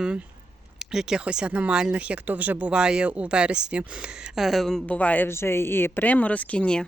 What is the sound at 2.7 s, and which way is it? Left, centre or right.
Speech, centre.